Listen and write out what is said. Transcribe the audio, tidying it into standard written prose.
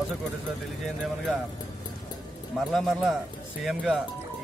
కోటేశ్వరరావు తెలియజేయండి ఏమనగా, మరలా మరలా సీఎంగా.